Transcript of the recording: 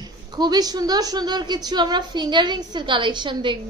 খুবই সুন্দর সুন্দর কিছু আমরা ফিঙ্গার রিংস এর কালেকশন দেখব।